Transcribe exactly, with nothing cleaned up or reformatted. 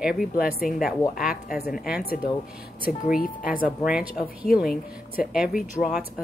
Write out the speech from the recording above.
Every blessing that will act as an antidote to grief, as a branch of healing to every draught.